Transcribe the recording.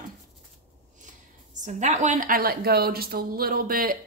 So that one I let go just a little bit.